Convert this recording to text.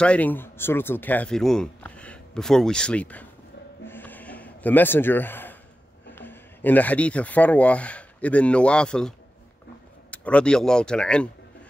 Reciting Surah Al-Kafirun before we sleep. The Messenger, in the hadith of Farwa ibn Nawafil radiyallahu ta'ala.